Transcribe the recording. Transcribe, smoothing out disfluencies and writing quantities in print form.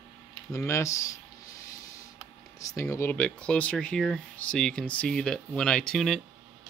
The mess. This thing a little bit closer here so you can see that when I tune it,